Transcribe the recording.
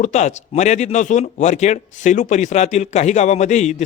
पुरताच मर्यादित नसून वरखेड, सेलू परिसरातील काही गावामध्येही.